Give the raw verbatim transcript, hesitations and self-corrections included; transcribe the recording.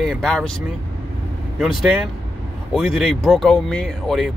They embarrassed me. You understand? Or either they broke up with me or they